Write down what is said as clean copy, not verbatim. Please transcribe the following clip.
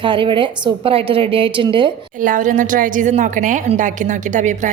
കറി ഇവിടെ സൂപ്പറായിട്ട് റെഡി ആയിട്ടുണ്ട്. എല്ലാവരും ഒന്ന് ട്രൈ ചെയ്ത് നോക്കണേ. ഉണ്ടാക്കി നോക്കിയിട്ട് അഭിപ്രായം.